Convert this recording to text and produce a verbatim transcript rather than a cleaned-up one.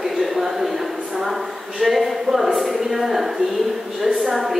Keďže ona to nenapísala, že bola diskriminovaná tým, že sa pri